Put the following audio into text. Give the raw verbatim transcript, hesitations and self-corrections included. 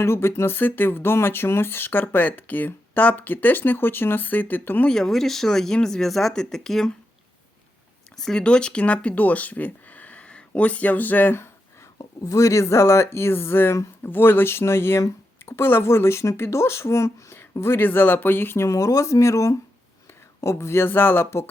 Любить носити вдома чомусь шкарпетки. Тапки теж не хоче носити, тому я вирішила їм зв'язати такі слідочки на підошві. Ось я вже вирізала із войлочної, купила войлочну підошву, вирізала по їхньому розміру, обв'язала по